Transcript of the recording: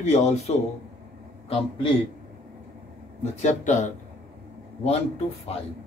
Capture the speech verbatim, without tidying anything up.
We also complete the chapter one to five.